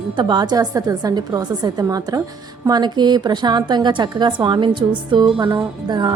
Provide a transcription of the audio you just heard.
ఎంత బాగా చేస్తారు తెలుసండి ప్రాసెస్ అయితే మాత్రం. మనకి ప్రశాంతంగా చక్కగా స్వామిని చూస్తూ మనం.